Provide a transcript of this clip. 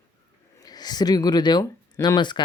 श्री गुरुदेव नमस्कार.